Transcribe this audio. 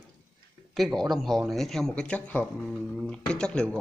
Cái gỗ đồng hồ này theo một cái chất hợp, cái chất liệu gỗ.